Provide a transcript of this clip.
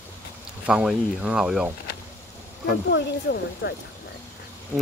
防蚊液很好用。那不一定是我们最常买。